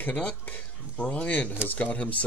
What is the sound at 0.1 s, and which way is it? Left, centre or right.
Speech, left.